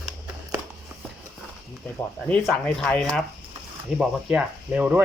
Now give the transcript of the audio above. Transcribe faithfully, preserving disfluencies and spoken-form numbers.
นี่ tripod อันนี้สั่งในไทยนะครับอันที่บอกเมื่อกี้เร็วด้วย